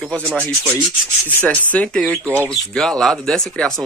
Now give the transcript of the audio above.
Tô fazendo uma rifa aí de 68 ovos galados dessa criação.